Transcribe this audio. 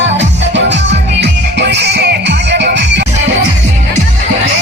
(no speech)